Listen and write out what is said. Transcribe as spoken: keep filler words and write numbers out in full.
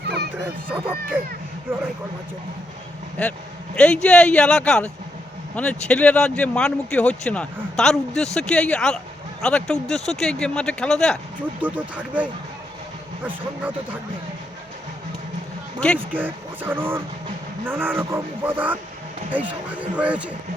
তন্ত্রের সপক্ষে লড়াই করবার জন্য। এ- এই যে এই এলাকার মানে ছেলেরা যে মাঠমুখী হচ্ছে না, তার উদ্দেশ্য কি এই আর আর একটা উদ্দেশ্য কি এই যে মাঠে খেলা দেয়? যুদ্ধ তো থাকবেই আর সংঘাত তো থাকবে। মানুষকে পচানোর নানা রকম উপাদান এই সমাজে রয়েছে।